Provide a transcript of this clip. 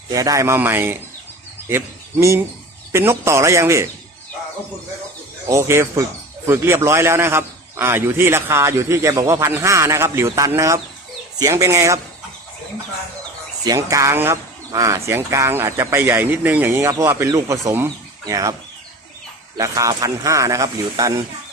แกได้มาใหม่ เอฟมีเป็นนกต่อแล้วยังพี่ โอเคฝึกเรียบร้อยแล้วนะครับ อยู่ที่ราคาอยู่ที่แกบอกว่า1,500นะครับ หลิวตันนะครับ เสียงเป็นไงครับ เสียงกลางครับ เสียงกลางอาจจะไปใหญ่นิดนึงอย่างนี้ครับ เพราะว่าเป็นลูกผสมเนี่ยครับ ราคา1,500นะครับ หลิวตัน